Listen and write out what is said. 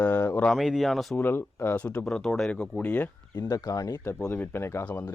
ஒரு அமைதியான சூழல் சுற்றுப்புறத்தோடு இருக்கக்கூடிய இந்த காணி தற்போது விற்பனைக்காக.